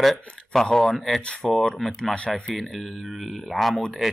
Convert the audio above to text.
فهون H4 مثل ما شايفين العمود.